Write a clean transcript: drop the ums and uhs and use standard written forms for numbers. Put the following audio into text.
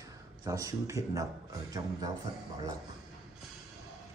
Giáo xứ Thiện Lộc ở trong giáo phận Bảo Lộc.